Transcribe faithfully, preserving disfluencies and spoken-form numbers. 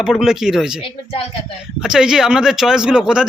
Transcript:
কাপড়গুলো কি রয়েছে? এগুলো জাল কাতান। আচ্ছা, এই যে আপনাদের চয়েসগুলো কোথা?